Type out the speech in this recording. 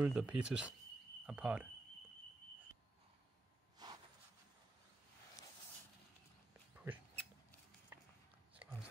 The pieces apart. Push.